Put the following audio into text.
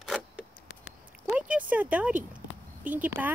Why you so dirty, Pinkie Pie?